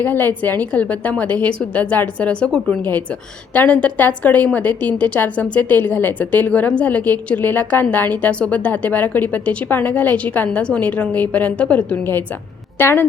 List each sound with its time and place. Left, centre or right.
0.0 s a woman's voice: left